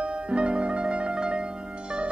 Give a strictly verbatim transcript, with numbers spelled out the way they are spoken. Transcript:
(no speech)